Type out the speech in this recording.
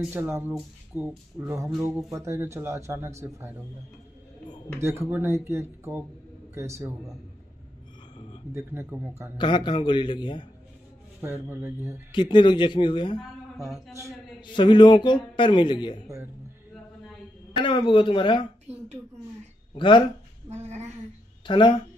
नहीं चला हम लोगों को पता ही नहीं चला, अचानक से फायर हो गया। देखबो नहीं किए कि कब कैसे होगा, देखने को मौका नहीं। कहाँ कहाँ गोली लगी है? पैर में लगी है। कितने लोग जख्मी हुए हैं? 5। सभी लोगों को पैर में लगी है? पैर में। क्या नाम है बुआ तुम्हारा? पिंटू कुमार। घर? बलगड़ा है। थाना?